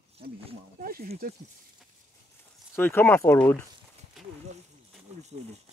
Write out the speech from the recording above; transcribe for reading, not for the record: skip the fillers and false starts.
She should take it. So you come out for road. No, not this road.